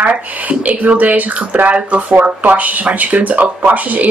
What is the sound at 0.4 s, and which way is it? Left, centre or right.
Speech, right.